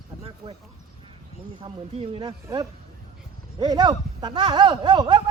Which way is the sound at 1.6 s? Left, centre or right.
Centre.